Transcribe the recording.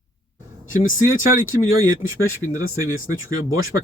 Şimdi CHR 2 milyon 75 bin lira seviyesine çıkıyor. Boş.